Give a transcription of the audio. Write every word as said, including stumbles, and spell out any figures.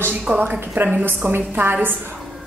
Coloca aqui pra mim nos comentários.